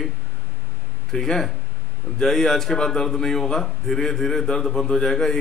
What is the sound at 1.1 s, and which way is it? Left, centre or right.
A man's voice, centre.